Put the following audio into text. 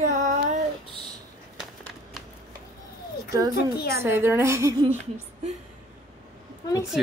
Got doesn't say their names. Let me see.